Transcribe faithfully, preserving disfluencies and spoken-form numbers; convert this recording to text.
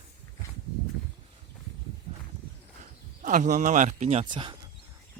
Можна наверх піднятися.